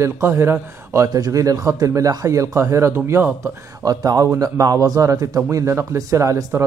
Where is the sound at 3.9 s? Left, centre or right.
Right.